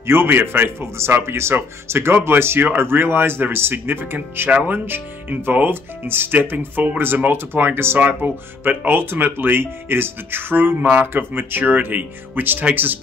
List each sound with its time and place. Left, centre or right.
0.0 s speech: right
4.5 s speech: right
4.8 s speech: right